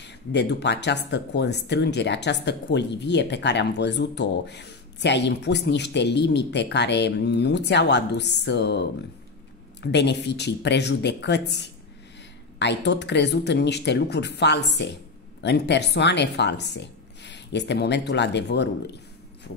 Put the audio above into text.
De după această constrângere, această colivie pe care am văzut-o, ți-ai impus niște limite care nu ți-au adus beneficii, prejudecăți. Ai tot crezut în niște lucruri false, în persoane false. Este momentul adevărului.